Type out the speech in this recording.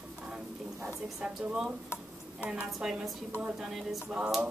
I think that's acceptable, and that's why most people have done it as well.